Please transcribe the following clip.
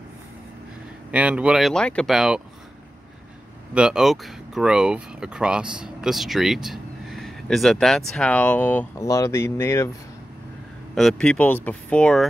And what I like about the oak grove across the street is that that's how a lot of the native, or the peoples before